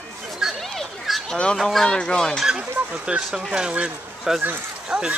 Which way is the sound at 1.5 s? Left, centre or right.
Centre.